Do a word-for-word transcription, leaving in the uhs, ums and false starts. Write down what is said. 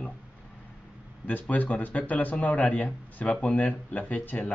Después, con respecto a la zona horaria, se va a poner la fecha, la